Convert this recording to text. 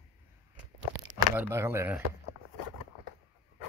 Laten wij erbij gaan leggen.